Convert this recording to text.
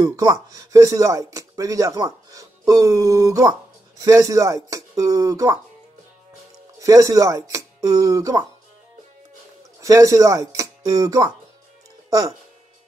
Come on. Fancy like, break it down, come on. Ooh, come on. Fancy like, ooh, come on. Fancy like, ooh, come on. Fancy like, ooh, come on.